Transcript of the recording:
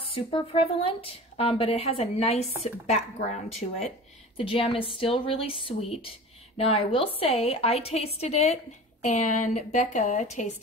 Super prevalent, but it has a nice background to it. The jam is still really sweet. Now I will say I tasted it and Becca tasted